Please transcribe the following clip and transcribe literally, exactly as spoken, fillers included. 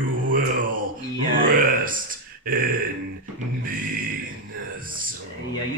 Will Yeah. rest in peace. Yeah, you.